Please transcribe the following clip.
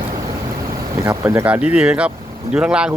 นี่ครับบรรยากาศดีๆเลยครับ อยู่ทางล่าง